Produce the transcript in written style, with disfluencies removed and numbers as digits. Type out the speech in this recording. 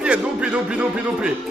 E duppi, duppi, duppi, duppi.